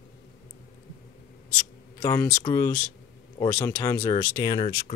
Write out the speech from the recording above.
Thumb screws, or sometimes there are standard screws.